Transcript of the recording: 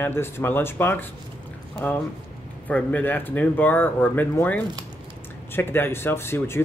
Add this to my lunchbox for a mid-afternoon bar or a mid-morning. Check it out yourself, see what you